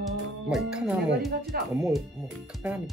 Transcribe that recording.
まあいいかな、もういいかな。